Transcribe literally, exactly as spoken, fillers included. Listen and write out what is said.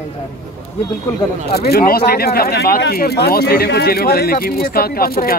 जा रही है, ये बिल्कुल गलत है। जो नौ स्टेडियम की आपने बात की, नौ स्टेडियम को जेल में बदलने की, उसका आपको क्या?